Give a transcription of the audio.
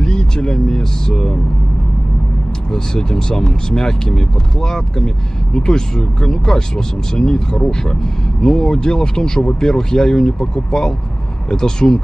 Усилителями, с этим самым, с мягкими подкладками. Ну, то есть, ну, качество Самсонит хорошее. Но дело в том, что, во-первых, я ее не покупал. Эта сумка.